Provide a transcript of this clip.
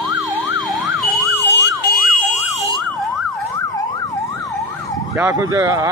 क्या कुछ?